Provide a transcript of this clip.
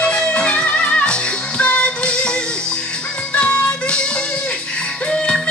Vedi, vedi.